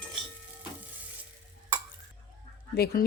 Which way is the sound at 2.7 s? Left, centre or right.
Left.